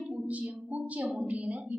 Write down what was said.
0001 என.